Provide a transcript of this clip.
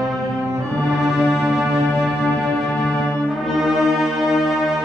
(no speech)